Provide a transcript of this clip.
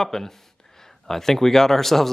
And I think we got ourselves